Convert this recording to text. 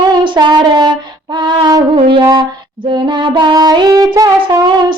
संसार, पाहूया जनाबाईचा संसार.